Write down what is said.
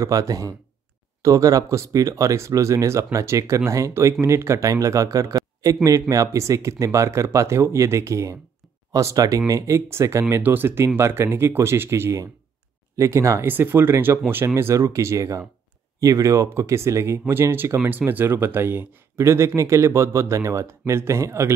पाते हैं। तो अगर आपको स्पीड और एक्सप्लोसिवनेस अपना चेक करना है तो 1 मिनट का टाइम लगाकर 1 मिनट में आप इसे कितने बार कर पाते हो ये देखिए। और स्टार्टिंग में 1 सेकंड में 2 से 3 बार करने की कोशिश कीजिए, लेकिन हाँ, इसे full range of motion में ज़रूर कीजिएगा। ये वीडियो आपको कैसी लगी मुझे नीचे कमेंट्स में ज़रूर बताइए। वीडियो देखने के लिए बहुत बहुत धन्यवाद। मिलते हैं अगले।